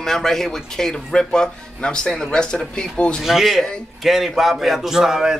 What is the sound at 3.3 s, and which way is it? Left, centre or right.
A man's voice, centre.